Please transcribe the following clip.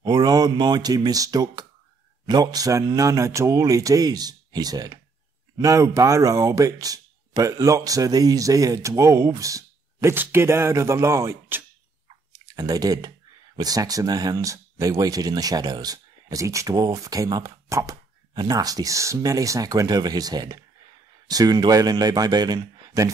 "Or I'm mighty mistook. Lots and none at all it is," he said. "No barrow hobbits, but lots of these here dwarfs. Let's get out of the light." And they did. With sacks in their hands, they waited in the shadows. As each dwarf came up, pop! A nasty, smelly sack went over his head. Soon Dwalin lay by Balin, then.